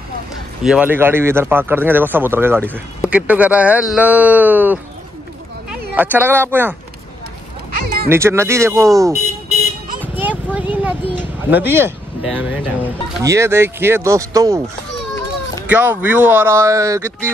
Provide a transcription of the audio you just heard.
ये वाली गाड़ी भी इधर पार्क कर देंगे। देखो सब उतर गए गाड़ी से। किट्टू कह रहा है हेलो। अच्छा लग रहा है आपको यहाँ? नीचे नदी देखो, ये पूरी नदी नदी है, डैम है, डैम। ये देखिए दोस्तों क्या व्यू आ रहा है, कितनी।